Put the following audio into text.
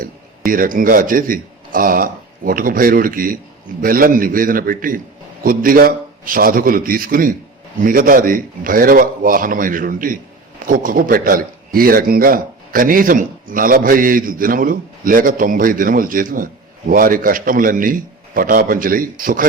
ఈ రకంగా చేసి ఆ వటుక భైరవుడికి బెల్లం నివేదన పెట్టి కొద్దిగా సాధకులు తీసుకుని మిగతాది భైరవ వాహనమైనటువంటి కుక్కకు పెట్టాలి. ఈ రకంగా కనీసము 45 దినములు లేక 90 దినములు చేసిన వారి కష్టములన్నీ పటాపంచలై సుఖ.